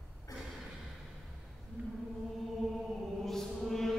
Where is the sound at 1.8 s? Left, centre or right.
Right.